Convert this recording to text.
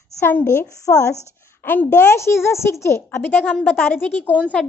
Sunday first and dash is the sixth day. अभी तक हम बता रहे थे कि कौन सा।